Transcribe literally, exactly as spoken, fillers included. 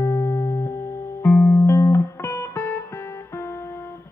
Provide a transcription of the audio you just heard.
(no speech)